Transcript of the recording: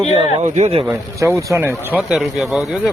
રૂપિયા ભાવ થયો છે ભાઈ. 1476 રૂપિયા ભાવ થયો છે.